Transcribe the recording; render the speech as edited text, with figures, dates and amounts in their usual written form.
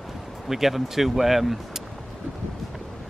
We give them to.